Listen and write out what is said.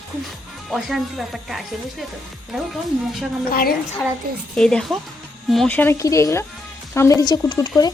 খুব অশান্তি ব্যাপারটা আসে, বুঝলে তো। দেখো কেমন মশা কামড়ে, কারেন্ট ছাড়াতে। এই দেখো মশা না কি রে, এগুলো কামড়ে দিচ্ছে কুটকুট করে।